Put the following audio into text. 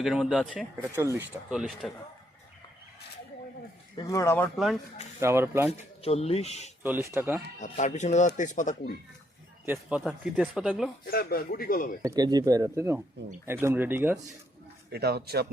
এর মধ্যে আছে। এটা 40 টাকা। 40 টাকা। এগুলো rubber plant. Rubber plant. 40। 40 টাকা। আর তার পিছনে দাদা তেজপাতা 20। তেজপাতা কি তেজপাতা এগুলো? এটা গুটি কলমে। কেজি পেয়ারা, তাই তো? একদম রেডি গাছ। এটা হচ্ছে।